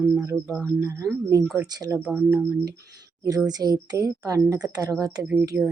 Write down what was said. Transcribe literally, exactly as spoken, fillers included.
ఉన్నారు? బాగున్నారా? మేము కూడా చాలా బాగున్నామండి. ఈరోజు అయితే పండగ తర్వాత వీడియో.